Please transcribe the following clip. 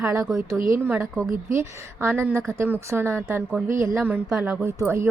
ಹಾಳಾಗೋಯ್ತು. ಏನು ಮಾಡೋಕ್ಕೋಗಿದ್ವಿ, ಆನಂದ್ನ ಕತೆ ಮುಗಿಸೋಣ ಅಂತ ಅಂದ್ಕೊಂಡ್ವಿ, ಎಲ್ಲ ಮಣ್ಪಾಲಾಗೋಯ್ತು. ಅಯ್ಯೋ.